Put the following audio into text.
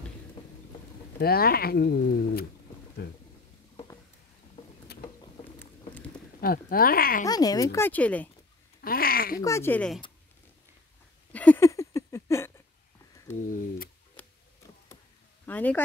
Ane, ven kuachele. Ven kuachele. Ane.